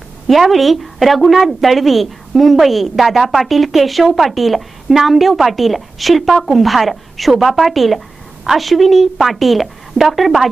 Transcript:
यावेळी रघुनाथ दळवी मुंबई, दादा पाटील, केशव पाटील, नामदेव पाटील, शिल्पा कुंभार, शोभा पाटील, अश्विनी पाटील, डॉक्टर.